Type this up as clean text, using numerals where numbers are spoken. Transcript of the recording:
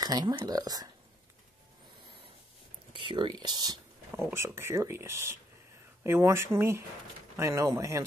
Hi, my love. Curious. Oh, so curious. Are you washing me? I know my hands.